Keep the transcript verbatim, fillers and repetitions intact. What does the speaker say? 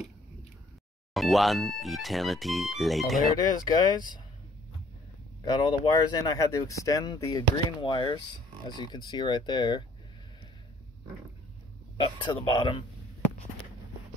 One eternity later. Well, there it is, guys. Got all the wires in. I had to extend the green wires, as you can see right there, up to the bottom.